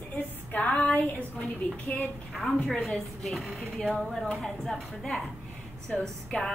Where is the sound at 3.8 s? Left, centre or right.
Centre.